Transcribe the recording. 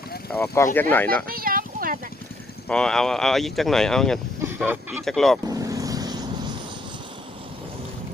เอากล้องจักหน่อยเนาะ ไม่ยอมอวดอ่ะ อ๋อเอาอีกจักหน่อยเอางั้นเดี๋ยวอีกจักรอบ